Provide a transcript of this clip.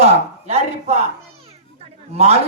ಯಾರ್ರಿಪ್ಪ? Mali.